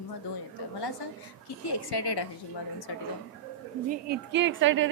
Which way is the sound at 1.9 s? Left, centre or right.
Left.